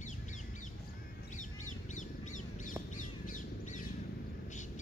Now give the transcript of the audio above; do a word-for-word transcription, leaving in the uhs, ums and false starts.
(no speech)